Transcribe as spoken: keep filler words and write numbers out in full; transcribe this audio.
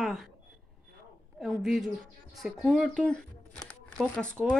É um vídeo ser curto, poucas coisas.